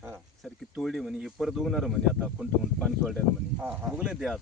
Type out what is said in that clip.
सारखी तोडली म्हणे, हे परत उगणार म्हणे, आता कोणतं कोणतं पाणी सोडल्यावर म्हणे. उगलं ते आज.